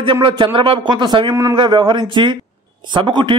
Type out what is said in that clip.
నేపథ్యంలో చంద్రబాబు కొంత సంయమనంగా వ్యవహరించి సభకు